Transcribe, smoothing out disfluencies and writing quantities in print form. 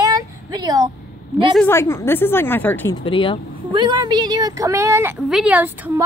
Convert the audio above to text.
Video. This is like my 13th video. We're gonna be doing command videos tomorrow.